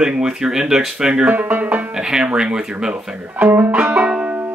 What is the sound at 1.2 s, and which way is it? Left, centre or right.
Speech, right.